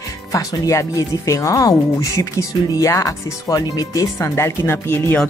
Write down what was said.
Fason li abiye diferan, ou jip ki sou li a, akseswa li mete, sandal ki nan pye li an.